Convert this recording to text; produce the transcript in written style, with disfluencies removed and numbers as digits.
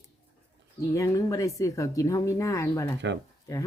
ดีอย่างหนึงบ่ได้ซื้อข้าวกินเฮามีหน้าอันบ่ล่ะ ครับ แต่